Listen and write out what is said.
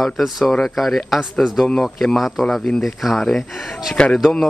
Altă soră care astăzi Domnul a chemat-o la vindecare și care Domnul